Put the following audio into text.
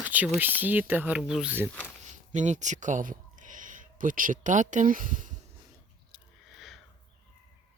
Чи ви сієте гарбузи? Мені цікаво почитати.